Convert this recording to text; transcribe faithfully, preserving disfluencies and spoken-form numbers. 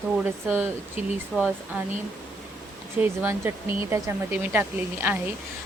थोडंसं chilli sauce आणि Schezwan चटणी त्याच्यामध्ये मी टाकलेली आहे.